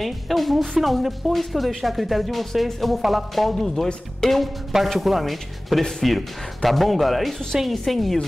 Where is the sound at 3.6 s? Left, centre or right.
Centre.